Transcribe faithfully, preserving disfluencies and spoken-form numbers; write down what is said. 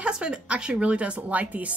My husband actually really does like these.